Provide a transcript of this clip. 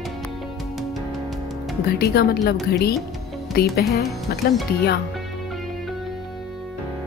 घटी का मतलब घड़ी, दीप है मतलब दिया।